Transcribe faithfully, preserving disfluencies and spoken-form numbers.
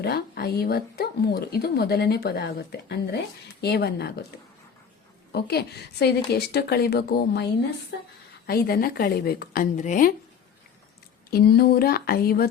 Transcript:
ಐವತ್ತು ಮೂರು ಇದು ಮೊದಲನೇ ಪದ ಆಗುತ್ತೆ, ಅಂದರೆ ಎ ಒನ್ ಆಗುತ್ತೆ. ಓಕೆ, ಸೊ ಇದಕ್ಕೆ ಎಷ್ಟು ಕಳಿಬೇಕು? ಮೈನಸ್ ಐದನ್ನು ಕಳಿಬೇಕು. ಅಂದರೆ ಇನ್ನೂರ ಐವತ್ತು.